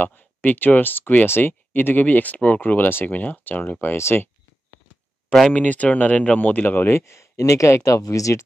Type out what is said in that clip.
Picturesque ase, etu ke bi explore kuribole ase koina janibole pai ase. Prime Minister Narendra Modi laga hoile enika ekta visit.